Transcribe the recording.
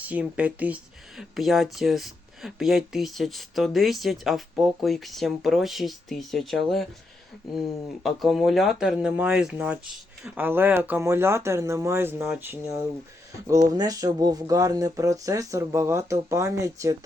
X7 5110, а в Poco X7 Pro 6000, але акумулятор не має значення. Головне, щоб був гарний процесор, багато пам'яті.